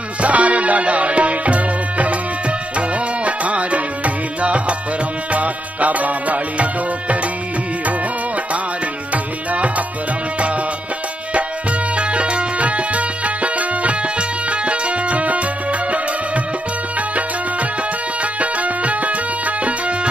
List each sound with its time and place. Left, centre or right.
0.2 s music: right
9.1 s tabla: right
11.9 s music: right
18.2 s music: right